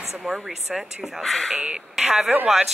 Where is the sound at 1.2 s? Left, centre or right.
Centre.